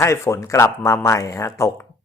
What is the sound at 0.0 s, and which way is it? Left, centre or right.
A man's voice, left.